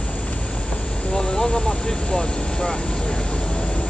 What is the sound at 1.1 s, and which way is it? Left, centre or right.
Speech, centre.